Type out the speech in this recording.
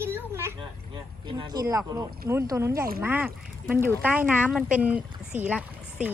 กินลูกนะ เนี่ย ไม่กินหรอกลูกนู่นตัวนู้นใหญ่มาก มันอยู่ใต้น้ำมันเป็นสีละสี